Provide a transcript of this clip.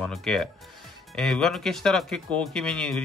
抜け。上抜けしたら結構大きめに売り。